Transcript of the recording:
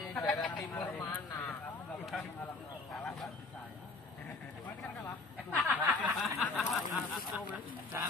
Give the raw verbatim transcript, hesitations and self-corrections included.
Daerah timur mana? Kalah, Pak. Kan kalah.